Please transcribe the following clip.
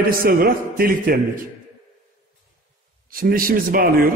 Dairesel olarak delik delmek. Şimdi işimizi bağlıyoruz.